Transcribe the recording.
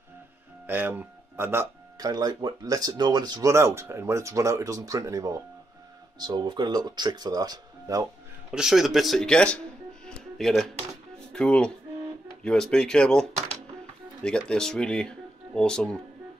And that kind of like what lets it know when it's run out, and when it's run out it doesn't print anymore. So we've got a little trick for that. Now I'll just show you the bits that you get. You get a cool USB cable. You get this really awesome